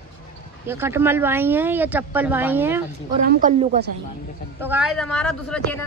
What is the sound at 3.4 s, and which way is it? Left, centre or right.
Speech, right.